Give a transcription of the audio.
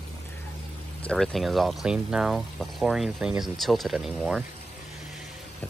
Everything is all cleaned now. The chlorine thing isn't tilted anymore.